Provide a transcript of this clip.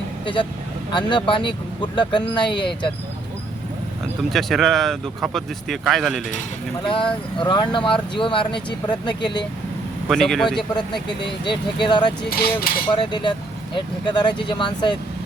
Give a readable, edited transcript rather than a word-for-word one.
त्याच्यात अन्न पाणी कुठलं कन्न नाही आहे याच्यात. आणि तुमच्या शरीरात दुखापत दिसते, काय झालेलं आहे नेमकी? मला रॉडनं जीव मारण्याचे प्रयत्न केले. कोणी केले होते? संपवायचे प्रयत्न केले. जे ठेकेदाराचे जे सुपाऱ्या दिल्यात, हे ठेकेदाराचे जे माणसं आहेत.